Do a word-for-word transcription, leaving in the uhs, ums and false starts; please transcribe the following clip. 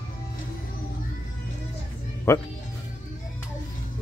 What?